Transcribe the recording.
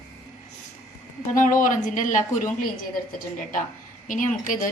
ഇപ്പം നമ്മൾ ഓറഞ്ചിന്റെ എല്ലാ കുരുവും ക്ലീൻ ചെയ്തെടുത്തിട്ടുണ്ട് കേട്ടോ. ഇനി നമുക്കിത്.